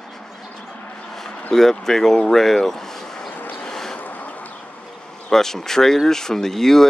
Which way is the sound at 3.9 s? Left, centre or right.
Left.